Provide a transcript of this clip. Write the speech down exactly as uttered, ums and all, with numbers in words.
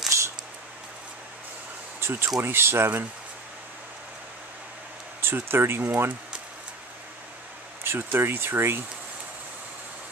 two twenty-seven, two thirty-one, two thirty-three.